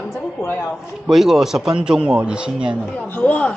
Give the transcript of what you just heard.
唔使 Google 啦又。喂，呢個10分鐘喎，2000 yen 啊！好啊。